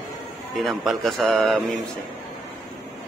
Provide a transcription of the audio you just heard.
Tinampal ka sa memes eh.